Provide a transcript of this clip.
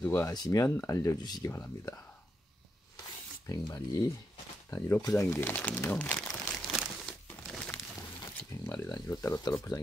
누가 아시면 알려주시기 바랍니다. 100마리 단위로 포장이 되어 있군요. 100마리 단위로 따로따로 포장이.